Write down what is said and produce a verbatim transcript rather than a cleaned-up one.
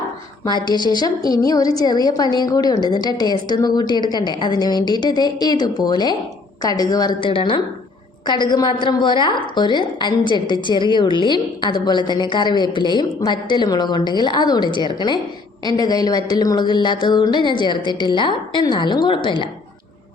മാറ്റിയ ശേഷം ഇനി ഒരു ചെറിയ പണിയും കൂടിയുണ്ട്. എന്നിട്ട് ടേസ്റ്റ് ഒന്ന് കൂട്ടിയെടുക്കണ്ടേ? അതിന് വേണ്ടിയിട്ട് ഇതേ ഇതുപോലെ കടുക് വറുത്തിടണം. കടുക് മാത്രം പോരാ, ഒരു അഞ്ചെട്ട് ചെറിയ ഉള്ളിയും അതുപോലെ തന്നെ കറിവേപ്പിലയും വറ്റൽ മുളകുണ്ടെങ്കിൽ അതുകൂടെ ചേർക്കണേ. എന്റെ കയ്യിൽ വറ്റൽ മുളക് ഇല്ലാത്തത് കൊണ്ട് ഞാൻ ചേർത്തിട്ടില്ല, എന്നാലും കുഴപ്പമില്ല.